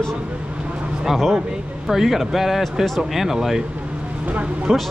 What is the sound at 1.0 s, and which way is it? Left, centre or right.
Speech, centre.